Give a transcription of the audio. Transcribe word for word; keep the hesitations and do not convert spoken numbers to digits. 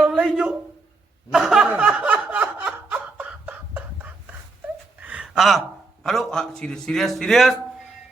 લઈ ગયો. હા, હલો, હા, serious serious serious.